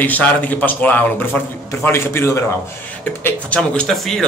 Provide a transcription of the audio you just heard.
Dei sardi che pascolavano, per farvi capire dove eravamo. E facciamo questa fila.